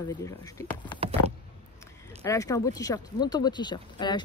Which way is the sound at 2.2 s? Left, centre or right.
Centre.